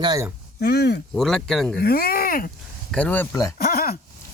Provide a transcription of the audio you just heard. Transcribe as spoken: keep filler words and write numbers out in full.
வெங்காயம், ம் உருளைக்கிழங்கு, ம் கருவேப்பிலை.